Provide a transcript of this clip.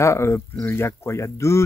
Il y a quoi? Il y a 2,